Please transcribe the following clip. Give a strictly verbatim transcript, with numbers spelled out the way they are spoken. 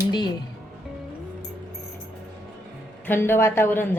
थंडी आहे, थंड वातावरण.